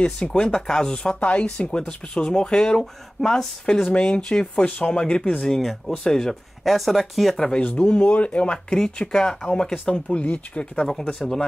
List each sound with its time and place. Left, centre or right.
0.0 s speech: centre
3.9 s speech: centre
5.6 s speech: centre
6.6 s speech: centre
7.3 s speech: centre
10.2 s speech: left
11.1 s speech: centre